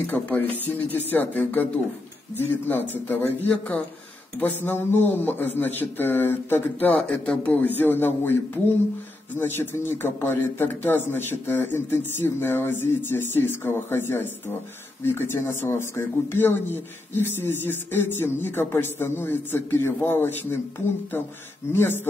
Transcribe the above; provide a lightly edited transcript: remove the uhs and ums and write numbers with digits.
Никополе 70-х годов XIX века. В основном, значит, тогда это был зерновой бум, значит, в Никополе. Тогда, значит, интенсивное развитие сельского хозяйства в Екатеринославской губернии. И в связи с этим Никополь становится перевалочным пунктом, местом.